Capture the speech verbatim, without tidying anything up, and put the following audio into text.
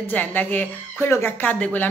Leggenda che quello che accadde quella